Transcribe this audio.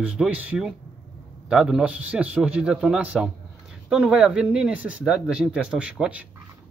Os dois fios, tá, do nosso sensor de detonação. Então não vai haver nem necessidade da gente testar o chicote.